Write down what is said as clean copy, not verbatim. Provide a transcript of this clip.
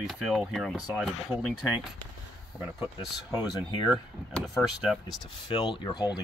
Fill here on the side of the holding tank. We're going to put this hose in here, and the first step is to fill your holding.